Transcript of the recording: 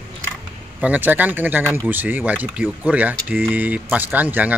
Pengecekan kekencangan busi wajib diukur ya, dipaskan, jangan